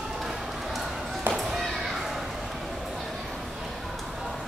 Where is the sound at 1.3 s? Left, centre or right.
Right.